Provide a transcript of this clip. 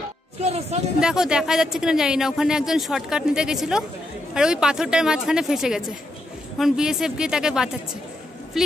দেখো দেখা যাচ্ছে কিনা জানি না, ওখানে একজন শর্টকাট নিতে গেছিলো আর ওই পাথরটার মাঝখানে ফেসে গেছে। এখন বিএসএফ গিয়ে তাকে বাঁচাচ্ছে।